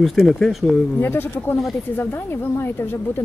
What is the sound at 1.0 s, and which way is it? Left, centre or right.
Speech, left.